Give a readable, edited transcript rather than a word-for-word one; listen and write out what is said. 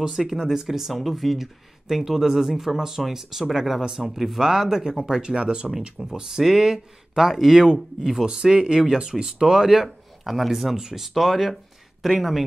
Você que na descrição do vídeo tem todas as informações sobre a gravação privada, que é compartilhada somente com você, tá? Eu e você, eu e a sua história, analisando sua história, treinamento.